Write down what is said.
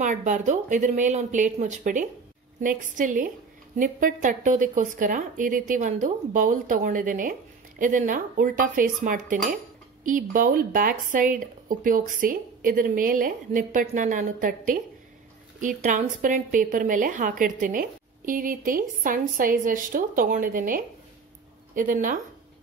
ಮಾಡಬಾರ್ದು, ಇದ್ರ ಮೇಲೆ ಒಂದು ಪ್ಲೇಟ್ ಮುಚ್ಚಿಬಿಡಿ. ನೆಕ್ಸ್ಟ್ ಇಲ್ಲಿ ನಿಪ್ಪಟ್ಟು ತಟ್ಟೋದಕ್ಕೋಸ್ಕರ ಈ ರೀತಿ ಒಂದು ಬೌಲ್ ತಗೊಂಡಿದ್ದೀನಿ. ಇದನ್ನ ಉಲ್ಟಾ ಫೇಸ್ ಮಾಡ್ತೀನಿ. ಈ bowl back side ಉಪಯೋಗಿಸಿ ಇದ್ರ ಮೇಲೆ ನಿಪ್ಪಟ್ಟನ್ನ ನಾನು ತಟ್ಟಿ ಈ ಟ್ರಾನ್ಸ್ಪರೆಂಟ್ ಪೇಪರ್ ಮೇಲೆ ಹಾಕಿಡ್ತೀನಿ. ಈ ರೀತಿ ಸಣ್ಣ ಸೈಜ್ ಅಷ್ಟು ತಗೊಂಡಿದ್ದೀನಿ. ಇದನ್ನ.